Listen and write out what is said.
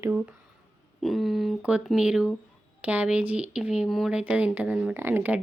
కొత్తిమీర, క్యాబేజీ ఇవి మూడైతే తింటుంది అనమాట. అండ్.